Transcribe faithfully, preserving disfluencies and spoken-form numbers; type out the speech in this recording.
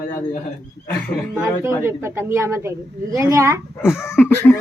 మంచం చెప్పా మీ అమ్మ దగ్గర. నీకేందా?